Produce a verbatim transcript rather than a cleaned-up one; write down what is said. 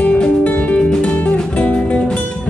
(no speech)